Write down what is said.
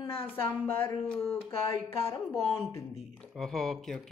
సాంబారు కారం బాగుంటుంది. ఓహో, ఓకే ఓకే.